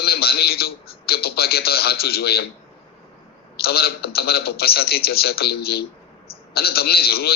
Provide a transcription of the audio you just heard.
તમે માની લીધું કે પપ્પા કહેતા હોય સાચું જ હોય એમ. તમારે તમારા પપ્પા સાથે ચર્ચા કરી લેવી જોઈએ અને તમને જરૂર હોય.